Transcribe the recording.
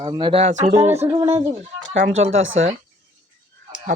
এটা ছোট ছোট বানাই দিব। কাম চলতেছে।